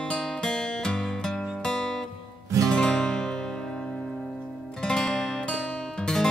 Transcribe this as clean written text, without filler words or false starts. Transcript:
(no speech)